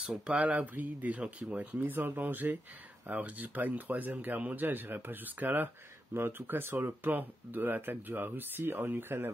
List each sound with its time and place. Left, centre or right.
0.0 s speech: centre
0.4 s speech: right
1.9 s speech: right
6.1 s speech: right